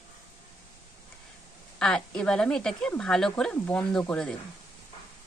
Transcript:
আর এবার আমি এটাকে ভালো করে বন্ধ করে দেব।